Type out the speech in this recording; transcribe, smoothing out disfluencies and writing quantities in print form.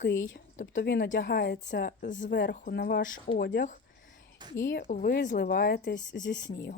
Тобто він одягається зверху на ваш одяг, і ви зливаєтесь зі снігом.